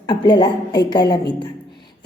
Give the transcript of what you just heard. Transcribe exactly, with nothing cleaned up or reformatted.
आपल्याला ऐकायला मिळतात.